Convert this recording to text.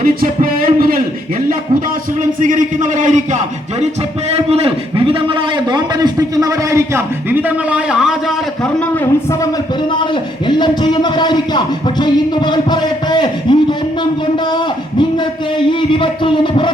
ജനിച്ചപ്പോൾ മുതൽ എല്ലാ കൂദാശകളും സ്വീകരിക്കുന്നവരായിരിക്കാം. ജനിച്ചപ്പോൾ മുതൽ വിവിധങ്ങളായ നോമ്പനുഷ്ഠിക്കുന്നവരായിരിക്കാം. വിവിധങ്ങളായ ആചാര കർമ്മങ്ങൾ, ഉത്സവങ്ങൾ, പെരുന്നാളുകൾ എല്ലാം ചെയ്യുന്നവരായിരിക്കാം. പക്ഷെ ഇന്ന് പകൽ പറയട്ടെ, ഇതൊന്നും കൊണ്ട് നിങ്ങൾക്ക് ഈ വിപത്തിൽ നിന്ന്.